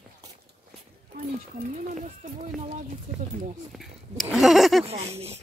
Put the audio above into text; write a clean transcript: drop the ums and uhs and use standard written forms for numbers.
Анечка, мне надо с тобой наладить этот мост.